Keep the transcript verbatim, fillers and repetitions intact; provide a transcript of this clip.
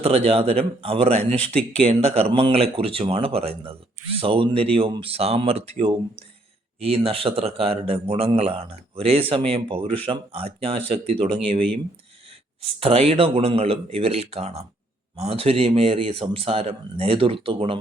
നക്ഷത്രജാതരും അവർ അനുഷ്ഠിക്കേണ്ട കർമ്മങ്ങളെക്കുറിച്ചുമാണ് പറയുന്നത്. സൗന്ദര്യവും സാമർഥ്യവും ഈ നക്ഷത്രക്കാരുടെ ഗുണങ്ങളാണ്. ഒരേ സമയം പൗരുഷം, ആജ്ഞാശക്തി തുടങ്ങിയവയും സ്ത്രൈണ ഗുണങ്ങളും ഇവരിൽ കാണാം. മാധുര്യമേറിയ സംസാരം, നേതൃത്വ ഗുണം.